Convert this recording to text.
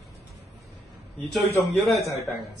而最重要咧就係病人。